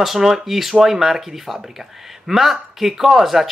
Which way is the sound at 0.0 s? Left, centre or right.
Centre.